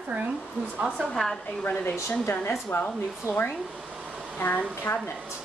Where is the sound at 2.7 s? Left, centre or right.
Left.